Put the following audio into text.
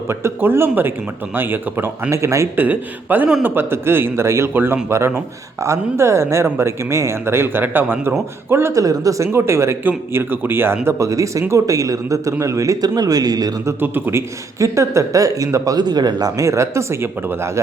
பட்டு கொல்லம் வரைக்கும் மட்டும்தான் இயக்கப்படும். அன்னைக்கு நைட்டு 11:10க்கு இந்த ரயில் கொல்லம் வரணும். அந்த நேரம் வரைக்குமே அந்த ரயில் கரெக்டாக வந்துடும். கொல்லத்திலிருந்து செங்கோட்டை வரைக்கும் இருக்கக்கூடிய அந்த பகுதி, செங்கோட்டையிலிருந்து திருநெல்வேலி, திருநெல்வேலியிலிருந்து தூத்துக்குடி, கிட்டத்தட்ட இந்த பகுதிகள் எல்லாமே ரத்து செய்யப்படுவதாக.